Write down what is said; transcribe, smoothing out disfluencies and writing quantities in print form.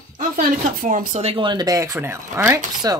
I'll find a cup for them, so they're going in the bag for now. All right, so.